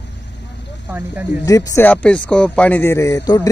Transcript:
पानी का। ड्रिप से आप इसको पानी दे रहे हैं, तो।